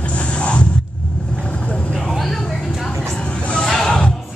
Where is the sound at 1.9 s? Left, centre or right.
Centre.